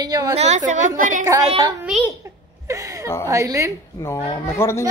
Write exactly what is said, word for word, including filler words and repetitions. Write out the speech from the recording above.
Niño va a ser tu No, se va a misma cara. parecer A mí. Ah, Aileen. No, mejor niño.